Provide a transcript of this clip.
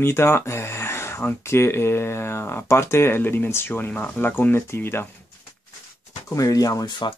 Unità anche a parte le dimensioni, ma la connettività. Come vediamo infatti.